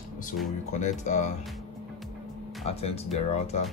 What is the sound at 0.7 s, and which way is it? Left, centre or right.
Speech, centre.